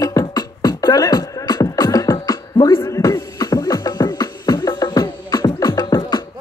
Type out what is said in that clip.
Charlie. Maurice.